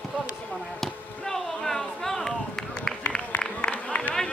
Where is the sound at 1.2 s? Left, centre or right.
Centre.